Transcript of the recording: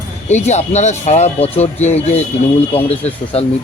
এই যে আপনারা সারা বছর যে এই যে তৃণমূল কংগ্রেসের সোশ্যাল মিডিয়া।